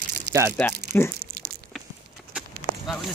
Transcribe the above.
Tää.